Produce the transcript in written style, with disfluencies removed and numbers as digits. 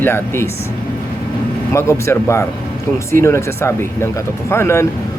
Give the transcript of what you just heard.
Kilatis. Mag-obserbar kung sino nagsasabi ng katotohanan.